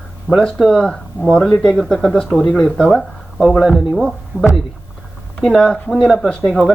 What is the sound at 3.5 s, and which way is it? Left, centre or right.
Speech, centre.